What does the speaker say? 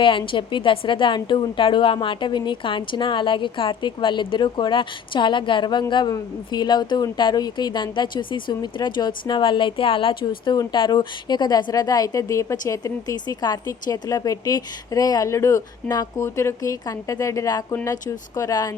అని చెప్పి దశరథ అంటూ ఉంటాడు. ఆ మాట విని కాంచన అలాగే కార్తీక్ వాళ్ళిద్దరూ కూడా చాలా గర్వంగా ఫీల్ అవుతూ ఉంటారు. ఇక ఇదంతా చూసి సుమిత్ర, జ్యోత్స్న వాళ్ళైతే అలా చూస్తూ ఉంటారు. ఇక దశరథ అయితే దీప చేతిని తీసి కార్తీక్ చేతిలో పెట్టి, రే అల్లుడు, నా కూతురికి కంటతడి రాకుండా చూసుకోరా.